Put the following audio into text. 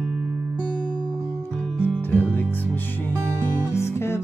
Telex machine.